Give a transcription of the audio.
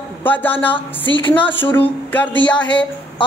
बजाना सीखना शुरू कर दिया है।